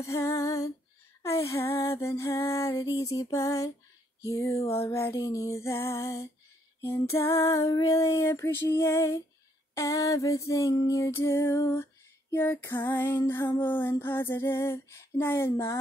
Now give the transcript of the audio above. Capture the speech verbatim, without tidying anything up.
Had. I haven't had it easy, but you already knew that. And I really appreciate everything you do. You're kind, humble, and positive, and I admire.